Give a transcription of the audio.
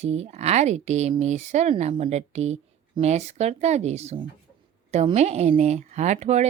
આ રીતે મેશરના મદદથી મેશ કરતા જઈશું. તમે એને હાથ વડે.